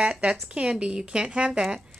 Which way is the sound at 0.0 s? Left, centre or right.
Centre.